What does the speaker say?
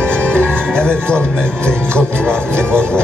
Eventualmente incontrarti vorrei.